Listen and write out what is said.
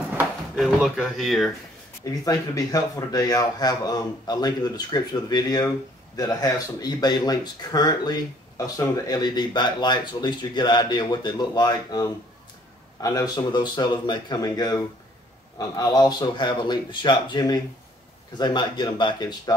And look here. If you think it'll be helpful today, I'll have a link in the description of the video that I have some eBay links currently of some of the LED backlights, so at least you get an idea of what they look like. I know some of those sellers may come and go. I'll also have a link to ShopJimmy because they might get them back in stock.